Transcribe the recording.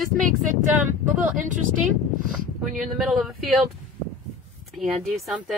Just makes it a little interesting when you're in the middle of a field. You gotta do something.